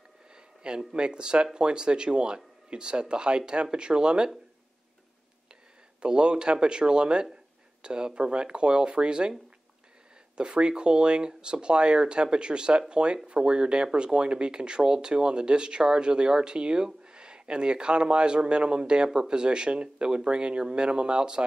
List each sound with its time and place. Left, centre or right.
0.3 s speech: centre
5.9 s speech: right
10.3 s speech: right